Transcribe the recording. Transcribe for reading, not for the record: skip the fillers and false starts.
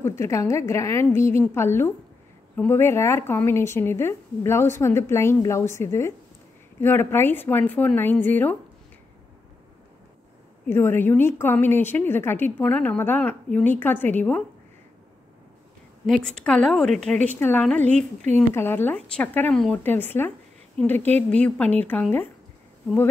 கொடுத்துருக்காங்க. Grand weaving பல்லு, ரொம்பவே ரேர் காம்பினேஷன் இது. ப்ளவுஸ் வந்து ப்ளைன் ப்ளவுஸ் இது. இதோட ப்ரைஸ் 1490. இது ஒரு யூனிக் காம்பினேஷன். இதை கட்டிட்டு போனால் நம்ம தான் யூனிக்காக தெரிவோம். நெக்ஸ்ட் கலர் ஒரு ட்ரெடிஷ்னலான லீஃப் க்ரீன் கலரில் சக்கரம் மோட்டிவ்ஸில் இன்ட்ரிகேட் வீவ் பண்ணியிருக்காங்க. ரொம்பவே.